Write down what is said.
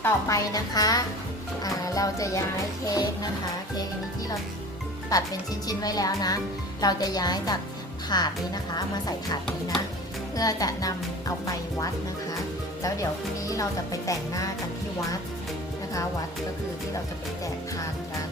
ต่อไปนะคะ เราจะย้ายเค้กนะคะ เค้กอันนี้ที่เรา ตัดเป็นชิ้นๆไว้แล้วนะ เราจะย้ายจากถาดนี้นะคะ มาใส่ถาดนี้นะ เพื่อจะนำเอาไปวัดนะคะ แล้วเดี๋ยวพรุ่งนี้เราจะไปแต่งหน้ากันที่วัด นะคะ วัดก็คือที่เราจะไปแจกทานกัน